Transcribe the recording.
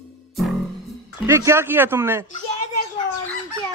ये क्या किया तुमने? ये देखो नीचे।